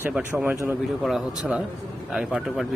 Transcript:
But সময়ের জন্য video করা হচ্ছে না। আমি part two part.